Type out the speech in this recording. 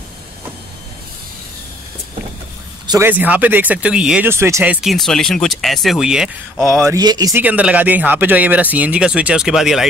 So guys यहाँ पे देख सकते हो कि ये जो स्विच है इसकी इंस्टॉलेशन कुछ ऐसे हुई है और ये इसी के अंदर लगा दिया। यहाँ पे जो है ये मेरा सीएनजी का स्विच है, उसके बाद ये लाइट।